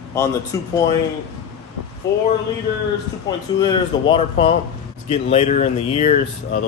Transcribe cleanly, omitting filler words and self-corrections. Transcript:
On the 2.4 liters, 2.2 liters, the water pump, it's getting later in the years.